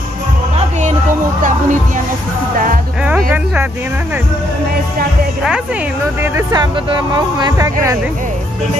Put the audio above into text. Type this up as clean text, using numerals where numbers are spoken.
Tá vendo como tá bonitinha a nossa cidade. É organizadinha, né, Neide? O comércio até grande. Assim, no dia de sábado o movimento é grande. É.